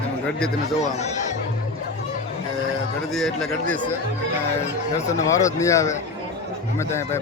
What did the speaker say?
ગળદી તમે જોવો આમ કે ગળદી એટલે ગળદી જ છે, કાંઈ દર્શનનો વારો જ નહીં આવે. અમે ત્યાં ભાઈ.